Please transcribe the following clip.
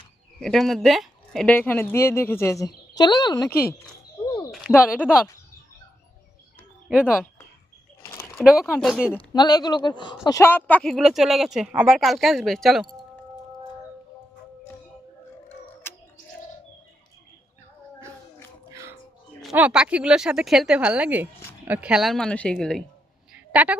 এটার মধ্যে এটা এখানে দিয়ে দেখেছে, চলে গেল নাকি? ধর এটা, ধর এটা, ধর এটা, ওখানটা দিয়ে দে, নাহলে এগুলো সব পাখিগুলো চলে গেছে, আবার কালকে আসবে। চলো। ও পাখিগুলোর সাথে খেলতে ভাল লাগে, ও খেলার মানুষ এগুলোই। টাটা।